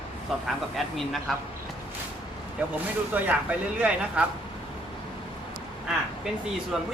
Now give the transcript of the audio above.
สอบถามกับแอดมินนะครับ เดี๋ยวผมให้ดูตัวอย่างไปเรื่อยๆนะครับ เป็น 4 ส่วนผู้